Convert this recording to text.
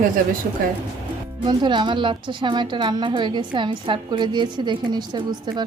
হয়ে যাবে শুকায়। বন্ধুরা, আমার লাচ্চা সেমাইটা রান্না হয়ে গেছে, আমি সার্ভ করে দিয়েছি। দেখে নিশ্চয় বুঝতে পারছেন।